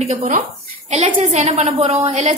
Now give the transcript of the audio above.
போறோம். LHS என்ன பண்ண போறோம்?